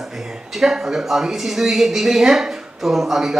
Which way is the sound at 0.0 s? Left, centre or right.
Centre.